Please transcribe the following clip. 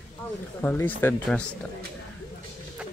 Well, at least they're dressed up.